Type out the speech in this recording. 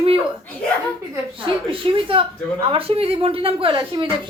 শিল্পী সীমিত, আমার সীমিত মন্ত্রী নাম কইলা সীমিত।